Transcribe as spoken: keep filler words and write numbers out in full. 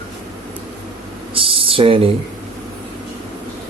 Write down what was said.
শ্রেণী।